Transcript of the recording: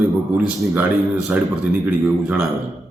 પોલીસની ગાડીની સાઈડ પરથી નીકળી ગયો એવું જણાવે છે.